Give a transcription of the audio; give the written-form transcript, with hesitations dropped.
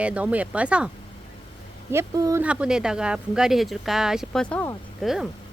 너무 예뻐서 예쁜 화분에다가 분갈이 해줄까 싶어서 지금.